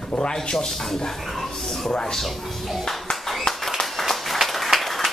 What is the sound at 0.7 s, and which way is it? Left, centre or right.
Speech, centre.